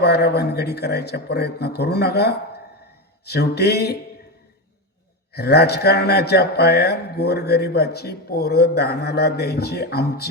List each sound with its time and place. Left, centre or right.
0.0 s a man's voice: left
5.3 s a man's voice: left